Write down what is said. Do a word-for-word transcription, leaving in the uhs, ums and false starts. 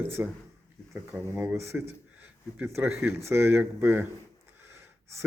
І така вона висить. І під трахіль. Це якби.